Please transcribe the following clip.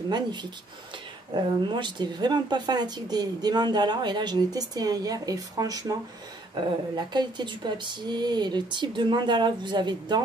Magnifique. Moi, j'étais vraiment pas fanatique des mandalas et là, j'en ai testé un hier et franchement, la qualité du papier et le type de mandala que vous avez dedans,